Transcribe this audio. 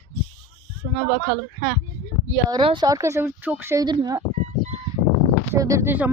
Şuna bakalım. Heh. Ya Ras arkadaşlar çok sevdirmiyor. Sevdirdiği zaman.